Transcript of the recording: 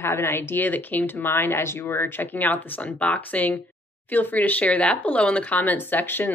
Have an idea that came to mind as you were checking out this unboxing, feel free to share that below in the comments section.